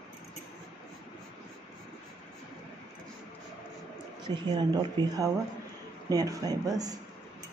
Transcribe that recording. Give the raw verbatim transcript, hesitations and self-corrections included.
See here and all we have a nerve fibers.